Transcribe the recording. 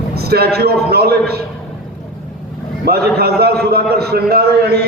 Statue of knowledge माजी खासदार सुधाकर शृंगारे यांनी.